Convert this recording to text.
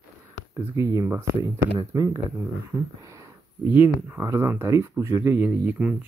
Бізге ең басты интернетімен кәдімгі. Ең арзан тариф бұл жерде енді екі мың.